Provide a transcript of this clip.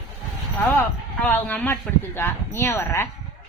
அவ அவங்க அம்மாட்ட படுத்திருக்கா, நீ ஏன் வர்ற?